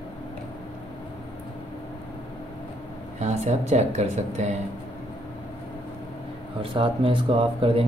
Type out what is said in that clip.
यहाँ से आप चेक कर सकते हैं। और साथ में इसको ऑफ कर देंगे।